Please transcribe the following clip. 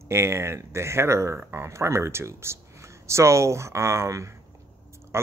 and the header primary tubes. So a